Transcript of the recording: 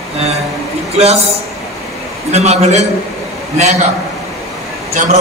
ഇഖ്ലാസ്, പിന്നെ മകള് നേഹ. ചേമ്പ്ര.